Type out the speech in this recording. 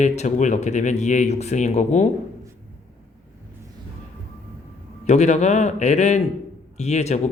제곱을 넣게 되면 2의 6승인 거고 여기다가 ln 2의 제곱.